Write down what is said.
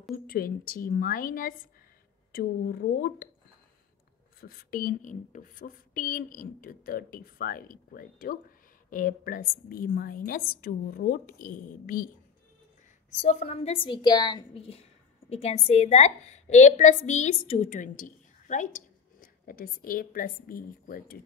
220 minus 2 root 15 into 15 into 35 equal to A plus B minus 2 root AB. So from this we can say that A plus B is 220, right? That is A plus B equal to